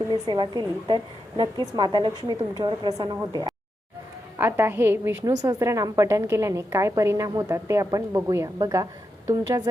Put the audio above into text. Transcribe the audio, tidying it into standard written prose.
तुम्ही सेवा केली तर नक्कीच माता लक्ष्मी तुमच्यावर प्रसन्न होते. आता हे विष्णू सहस्त्रनाम पठण केल्याने काय परिणाम होतात ते आपण बघूया. बघा, तुमच्या जर